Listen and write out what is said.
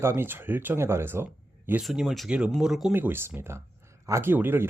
감이 절정에 달해서 예수님을 죽일 음모를 꾸미고 있습니다. 악이 우리를.